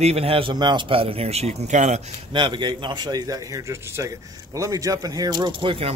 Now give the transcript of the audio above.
It even has a mouse pad in here so you can kind of navigate, and I'll show you that here in just a second. But let me jump in here real quick, and I'm